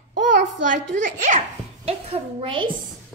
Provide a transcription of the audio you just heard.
Or fly through the air. It could race.